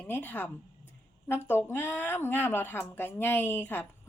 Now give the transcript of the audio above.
ในถ้ำ น้ำตกงามงาม แล้วถ้ำก็ใหญ่ค่ะ